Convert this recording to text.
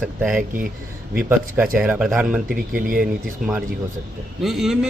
सकता है कि विपक्ष का चेहरा प्रधानमंत्री के लिए नीतीश कुमार जी हो सकते हैं? नहीं, ये।